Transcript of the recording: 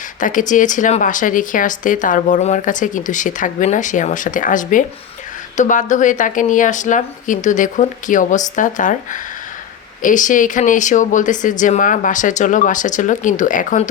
তাকে চেয়েছিলাম বাসায় রেখে আসতে তার বড় মার কাছে, কিন্তু সে থাকবে না, সে আমার সাথে আসবে। তো বাধ্য হয়ে তাকে নিয়ে আসলাম। কিন্তু দেখুন কি অবস্থা তার। এখানে এসেও বলতেছে যে মা বাসায় চলো, বাসায় চলো, কিন্তু এখন।